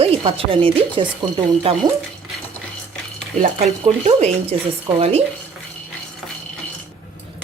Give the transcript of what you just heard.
ఈ పచ్చడి అనేది చేసుకుంటూ ఉంటాము. ఇలా కలుపుకుంటూ వేయించేసేసుకోవాలి.